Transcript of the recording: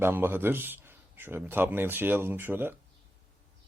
Ben Bahadır. Şöyle bir thumbnail şeyi alalım şöyle.